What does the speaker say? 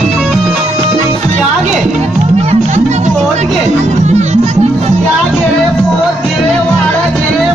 सुया घे, पोत घे, सुया घे, पोत घे, वाळ घे.